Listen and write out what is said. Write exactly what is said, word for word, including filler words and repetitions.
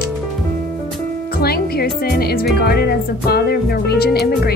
Cleng Peerson is regarded as the father of Norwegian immigration.